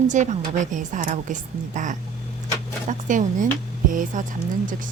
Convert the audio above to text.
손질 방법에 대해서 알아보겠습니다. 딱새우는 배에서 잡는 즉시